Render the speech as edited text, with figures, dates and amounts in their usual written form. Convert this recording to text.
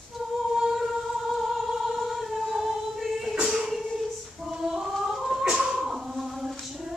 Dona nobis pacem.